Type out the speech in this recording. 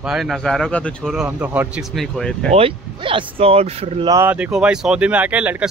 भाई नज़ारों का तो छोड़ो, हम तो हॉट चिक्स में ही खोए थे। ओए अस्तगफिरुल्लाह, देखो भाई सऊदी में आके लड़का।